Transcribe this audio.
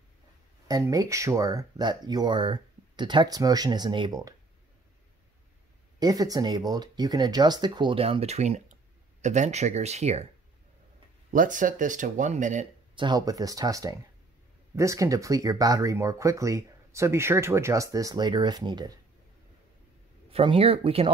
And make sure that your detects motion is enabled. If it's enabled, you can adjust the cooldown between event triggers here. Let's set this to 1 minute to help with this testing. This can deplete your battery more quickly, so be sure to adjust this later if needed. From here, we can